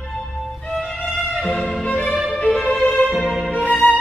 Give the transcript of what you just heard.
(no speech)